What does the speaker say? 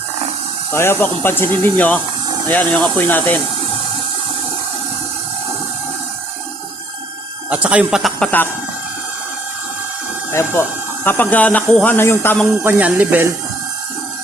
Kaya po, kung pansinin ninyo, ayan yung apoy natin. At saka yung patak-patak. Ayan po. Kapag nakuha na yung tamang kanyan level,